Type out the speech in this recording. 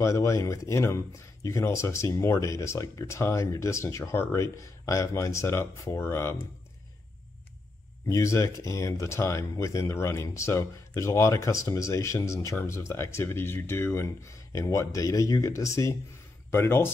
By the way, and within them, you can also see more data. It's like your time, your distance, your heart rate. I have mine set up for music and the time within the running. So there's a lot of customizations in terms of the activities you do and what data you get to see. But it also